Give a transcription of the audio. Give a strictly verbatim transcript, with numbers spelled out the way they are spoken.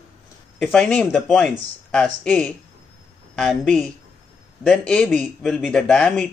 If I name the points as A and B, then A B will be the diameter.